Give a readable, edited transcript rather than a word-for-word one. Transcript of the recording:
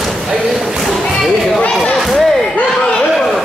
Ahí viene.